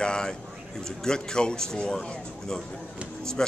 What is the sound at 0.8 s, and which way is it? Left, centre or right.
A man's voice, centre.